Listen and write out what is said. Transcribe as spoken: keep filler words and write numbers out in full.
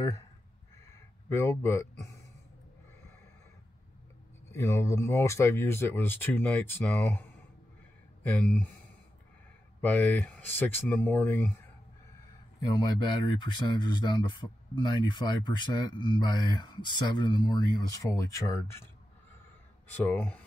Build, but you know, the most I've used it was two nights now, and by six in the morning, you know, my battery percentage was down to ninety-five percent, and by seven in the morning it was fully charged. So.